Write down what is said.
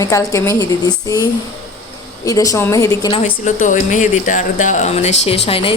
কালকে মেহেদি দিছি, ঈদের সময় মেহেদি কেনা হয়েছিল, তো ওই মেহেদিটা আর মানে শেষ হয় নাই।